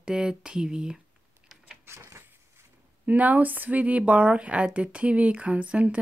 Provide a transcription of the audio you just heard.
the TV. Now Sweetie bark at the TV.